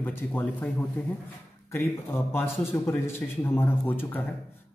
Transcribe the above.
बच्चे क्वालिफाई होते हैं। करीब 500 से ऊपर रजिस्ट्रेशन हमारा हो चुका है।